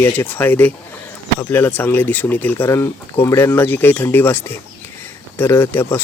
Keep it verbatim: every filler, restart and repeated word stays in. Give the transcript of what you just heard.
याचे फायदे आपल्याला चांगले दिसून येतील, कारण कोंबड्यांना जी काही थंडी वाजते तर त्यापासून.